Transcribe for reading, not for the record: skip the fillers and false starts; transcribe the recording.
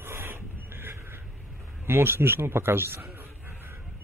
Может, смешно покажется.